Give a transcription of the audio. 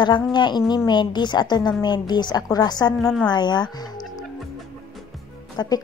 Terangnya ini medis atau non medis, aku rasa non lah ya. Tapi.